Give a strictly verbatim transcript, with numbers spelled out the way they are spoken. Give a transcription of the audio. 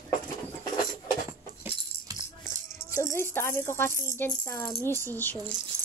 So guys, sabi ko kasi dyan sa musician.